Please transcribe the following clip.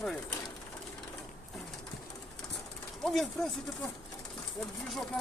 Проект. Ну, він, в принципі, то як движок.